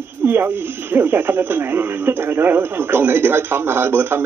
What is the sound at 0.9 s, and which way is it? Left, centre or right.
Speech, right.